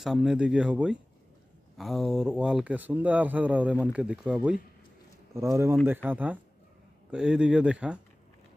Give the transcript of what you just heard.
सामने दिखे होबई और वाल के सुंदर से रावरे मन के दिखवाबई। तो रावरे मन देखा था, तो এই दिखे देखा।